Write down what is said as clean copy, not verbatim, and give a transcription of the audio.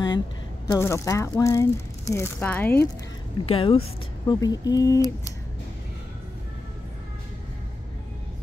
The little bat one is 5. Ghost will be 8.